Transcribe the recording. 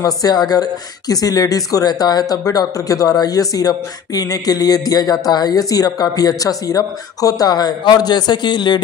समस्या अगर किसी लेडीज़ को रहता है तब भी डॉक्टर के द्वारा ये सिरप पीने के लिए दिया जाता है। ये सिरप काफ़ी अच्छा सिरप होता है। और जैसे कि लेडीज।